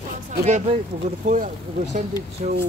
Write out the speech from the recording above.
We're going to put it. We're going to send it to.